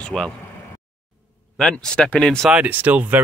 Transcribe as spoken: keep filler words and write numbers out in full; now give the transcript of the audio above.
As well. Then stepping inside, it's still very